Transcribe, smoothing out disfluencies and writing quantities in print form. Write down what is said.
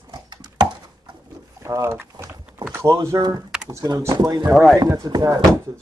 The closer is going to explain everything that's attached to the